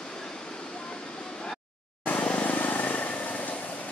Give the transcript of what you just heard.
(no speech)